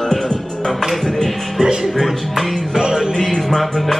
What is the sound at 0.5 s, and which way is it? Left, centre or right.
Music, centre.